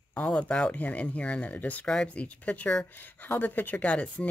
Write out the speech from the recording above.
All about him in here, and then it describes each picture, how the picture got its name.